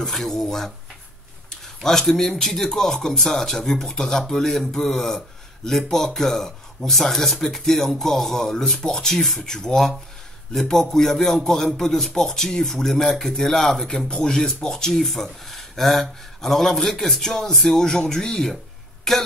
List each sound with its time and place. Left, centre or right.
0.0 s speech: centre
1.8 s speech: centre